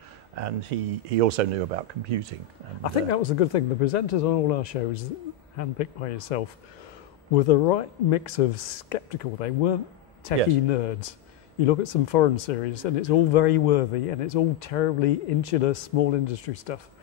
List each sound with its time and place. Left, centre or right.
0.4 s speech: right
2.8 s speech: left